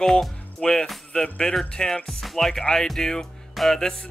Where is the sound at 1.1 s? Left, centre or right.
Left; by 2.5 s centre.